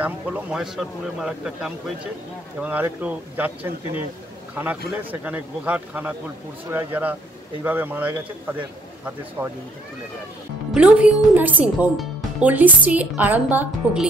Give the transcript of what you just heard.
Camp হলো, মহেশ্বরপুরে আর একটা camp হয়েছে এবং আরেকটু যাচ্ছেন তিনি খানাকুলে, সেখানে গোঘাট, খানাকুল, পুরশুড়ায় যারা এইভাবে মারা গেছে তাদের হাতে সহযোগিতা তুলে দেওয়ার জন্য। Blue View nursing home, Pallishree, Arambagh, Hooghly.